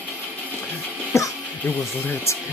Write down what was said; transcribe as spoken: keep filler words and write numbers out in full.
It was lit.